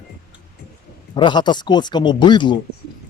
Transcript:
Рогатоскотському бидлу.